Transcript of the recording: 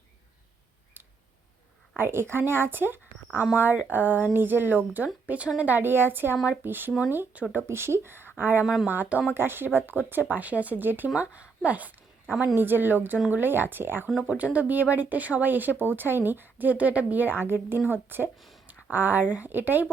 আর এখানে আছে আমার নিজের লোকজন, পেছনে দাঁড়িয়ে আছে আমার পিসিমণি, ছোট পিসি, আর আমার মা তো আমাকে আশীর্বাদ করছে, পাশে আছে জেঠিমা। ব্যাস, আমার নিজের লোকজনগুলোই আছে। এখনও পর্যন্ত বিয়েবাড়িতে সবাই এসে পৌঁছায়নি, যেহেতু এটা বিয়ের আগের দিন হচ্ছে। আর এটাই।